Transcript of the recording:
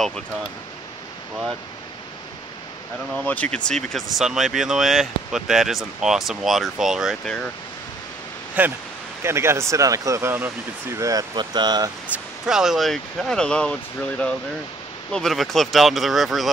Help a ton. But I don't know how much you can see because the sun might be in the way, but that is an awesome waterfall right there. And kind of got to sit on a cliff. I don't know if you can see that, but it's probably like, I don't know what's really down there. A little bit of a cliff down to the river though.